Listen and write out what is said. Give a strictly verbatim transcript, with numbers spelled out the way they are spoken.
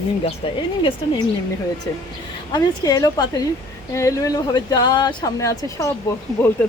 নিম গাছটা, এই নিম গাছটা না এমনি এমনি হয়েছে। আমি আজকে এলো পাতারি এলো এলোভাবে যা সামনে আছে সব বলতে।